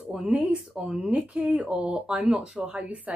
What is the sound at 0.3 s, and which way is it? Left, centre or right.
Speech, right.